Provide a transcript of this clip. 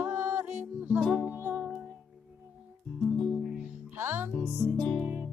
Väärin lauloi. Hän.